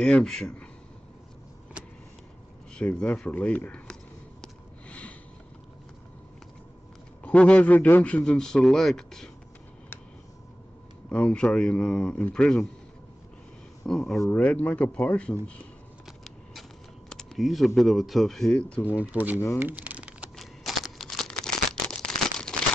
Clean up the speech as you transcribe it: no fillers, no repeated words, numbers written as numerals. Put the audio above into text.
Redemption. Save that for later. Who has redemptions in Select? I'm sorry, in Prizm. Oh, a red Micah Parsons. He's a bit of a tough hit to 149.